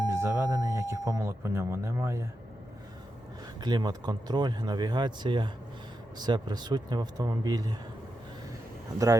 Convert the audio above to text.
Заведений, ніяких помилок по ньому немає. Клімат-контроль, навігація, все присутнє в автомобілі. Драйв.